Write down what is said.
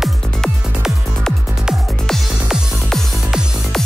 (no speech)